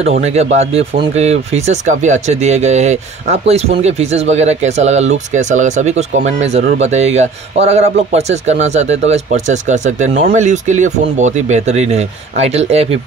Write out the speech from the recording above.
होने के बाद भी फ़ोन के फीचर्स काफ़ी अच्छे दिए गए हैं। आपको इस फ़ोन के फीचर्स वगैरह कैसा लगा, लुक्स कैसा लगा, सभी कुछ कमेंट में ज़रूर बताइएगा। और अगर आप लोग परचेस करना चाहते हैं तो गाइस परचेस कर सकते हैं। नॉर्मल यूज़ के लिए फ़ोन बहुत ही बेहतरीन है। Itel A50।